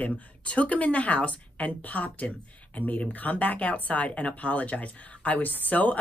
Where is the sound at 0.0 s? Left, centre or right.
Left.